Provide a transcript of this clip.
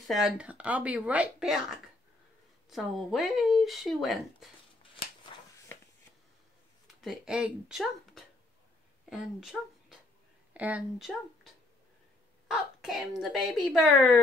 Said, "I'll be right back." So away she went. The egg jumped and jumped and jumped. Out came the baby bird.